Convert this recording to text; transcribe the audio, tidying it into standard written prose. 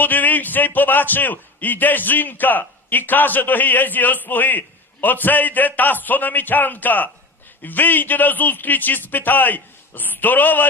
Подивився і побачив, йде жінка, і каже до Гієзія слуги: оце йде та сонамітянка. Вийди назустріч і спитай, здорова.